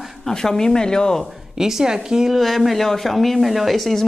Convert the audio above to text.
Ah, Xiaomi é melhor, isso e aquilo é melhor, Xiaomi é melhor, esse.